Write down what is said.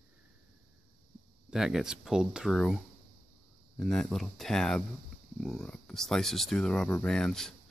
That gets pulled through, and that little tab slices through the rubber bands.